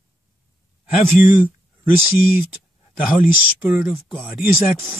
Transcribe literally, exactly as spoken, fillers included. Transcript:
Have you received the Holy Spirit of God? Is that